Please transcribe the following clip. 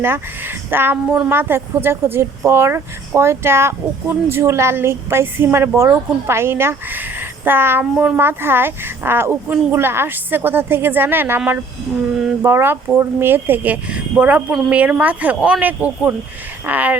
না। তা আম্মুর মাথায় খোঁজাখুঁজির পর কয়টা উকুন ঝুল আর লিক পাইছি, মানে বড় উকুন পাই না। তা আম্মুর মাথায় উকুনগুলো আসছে কোথা থেকে জানেন? আমার বড় আপুর মেয়ে থেকে। বড় আপুর মেয়ের মাথায় অনেক উকুন। আর